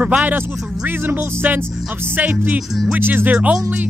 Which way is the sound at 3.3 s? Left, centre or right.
Right.